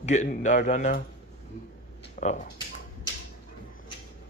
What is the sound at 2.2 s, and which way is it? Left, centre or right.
Speech, left.